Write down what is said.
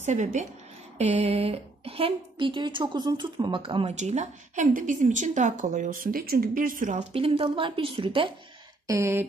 Sebebi hem videoyu çok uzun tutmamak amacıyla hem de bizim için daha kolay olsun diye. Çünkü bir sürü alt bilim dalı var, bir sürü de